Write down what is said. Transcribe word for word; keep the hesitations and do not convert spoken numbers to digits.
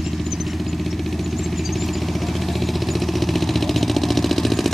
(no speech)